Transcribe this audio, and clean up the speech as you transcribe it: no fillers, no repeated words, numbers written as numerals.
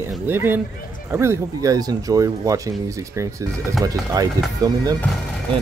And live in. I really hope you guys enjoyed watching these experiences as much as I did filming them. And